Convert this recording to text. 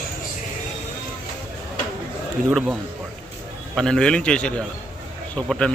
ఇది కూడా బాగుంది క్వాలిటీ. 12,000 నుంచి చేశారు ఇవాళ సూపర్ 10.